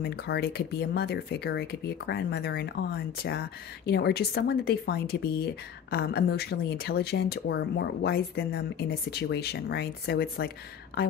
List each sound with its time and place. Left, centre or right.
0.0 s speech: left